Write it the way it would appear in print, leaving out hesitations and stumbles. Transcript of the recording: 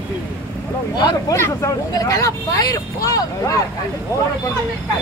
உங்களுக்கெல்லாம் வயிறு போ.